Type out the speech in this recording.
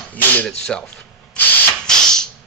unit itself.